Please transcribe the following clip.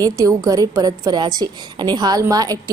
તેઓ ઘરે પરત ફર્યા છે અને હાલમાં.